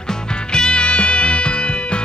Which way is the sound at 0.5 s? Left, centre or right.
Left.